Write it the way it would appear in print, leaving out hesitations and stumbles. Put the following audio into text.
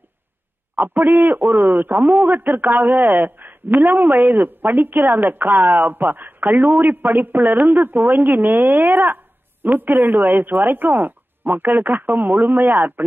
அப்படி ஒரு சமூகத்திற்காக இளம் வயது படிக்கிற அந்த கல்லூரி படிப்புல இருந்து துவங்கி நேரா 102 வயசு வரைக்கும் மக்களுக்காக முழுமையா அர்ப்பணி.